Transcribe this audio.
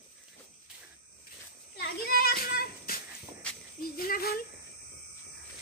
লাগিলে আপোনাৰ পিছদিনাখন।